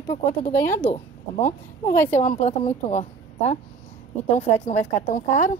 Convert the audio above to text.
Por conta do ganhador, tá bom? Não vai ser uma planta muito, ó, tá? Então o frete não vai ficar tão caro.